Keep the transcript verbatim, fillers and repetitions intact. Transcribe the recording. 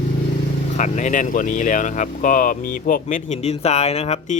ขันให้แน่นกว่านี้แล้วนะครับ ก็มีพวกเม็ดหินดินทรายนะครับที่